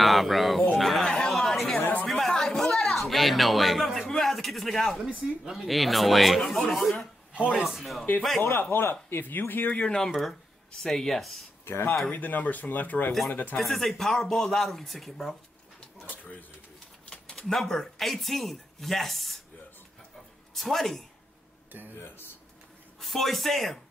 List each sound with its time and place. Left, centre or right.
0.0 s a sound: centre
1.1 s chatter: centre
2.0 s a sound: centre
4.1 s speech: centre
8.4 s speech: left
9.1 s speech: left
9.7 s speech: left
9.9 s speech: centre
11.6 s speech: left
12.1 s speech: left
13.6 s speech: centre
17.1 s speech: centre
20.5 s speech: centre
22.9 s speech: centre